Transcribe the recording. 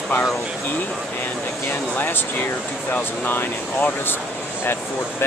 Spiral E, and again last year, 2009, in August at Fort